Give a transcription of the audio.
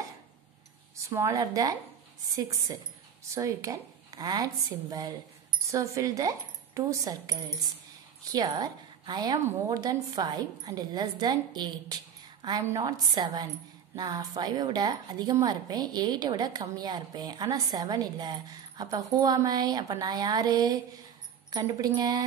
Smaller than 6. So you can add symbol. So fill the two circles. Here I am more than 5 and less than 8. I am not 7. நான் 5 விட அதிகமாக இருப்பேன், 8 விட கம்மியாக இருப்பேன், ஆனால் 7 இல்லை. அப்போ who am I? அப்போ நான் யார்? கண்டுபிடிங்க.